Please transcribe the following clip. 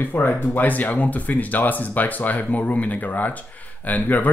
Before I do YZ, I want to finish Dallas's bike so I have more room in the garage. And we are very